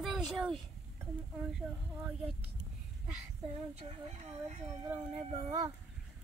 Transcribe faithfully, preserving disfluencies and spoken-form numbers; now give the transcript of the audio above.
شوي كم أنشا. بابا.